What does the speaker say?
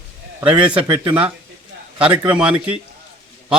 ప్రవేశపెట్టిన కార్యక్రమానికి.